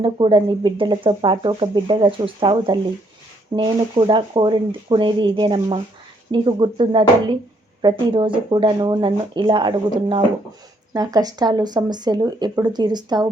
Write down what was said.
నన్ను కూడా నీ బిడ్డలతో పాటు ఒక బిడ్డగా చూస్తావు తల్లి. నేను కూడా కోరుకునేది ఇదేనమ్మా. నీకు గుర్తుందా తల్లి? ప్రతిరోజు కూడా నువ్వు నన్ను ఇలా అడుగుతున్నావు, నా కష్టాలు సమస్యలు ఎప్పుడు తీరుస్తావు?